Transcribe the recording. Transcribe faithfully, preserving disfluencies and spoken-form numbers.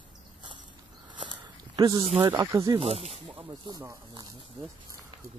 Die Bisse sind heute aggressiver. Muss man einmal so nah angeln, weißt du das?